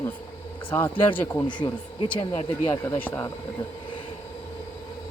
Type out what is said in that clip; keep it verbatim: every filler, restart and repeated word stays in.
Saatlerce konuşuyoruz. Geçenlerde bir arkadaş daha aradı.